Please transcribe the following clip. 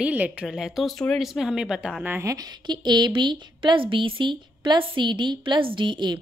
Quadrilateral है। तो student इसमें हमें बताना है कि AB plus BC plus CD plus DA।